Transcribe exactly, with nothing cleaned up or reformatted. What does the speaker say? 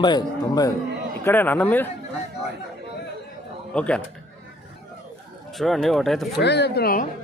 తొంభై ఐదు తొంభై ఐదు ఇక్కడేనా అన్న మీరు? ఓకే అన్న. చూడండి, ఒకటైతే ఫుల్. చెప్తున్నావు.